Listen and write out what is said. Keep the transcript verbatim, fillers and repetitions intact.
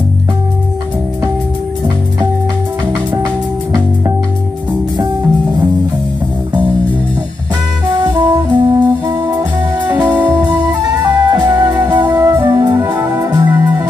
(no speech)